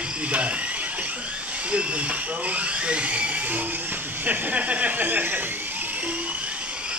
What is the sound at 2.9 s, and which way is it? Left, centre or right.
Speech, right.